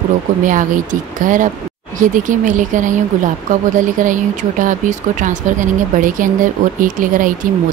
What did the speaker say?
लोगों को मैं आ गई थी घर। अब ये देखिए मैं लेकर आई हूँ गुलाब का पौधा लेकर आई हूँ छोटा, अभी इसको ट्रांसफ़र करेंगे बड़े के अंदर। और एक लेकर आई थी।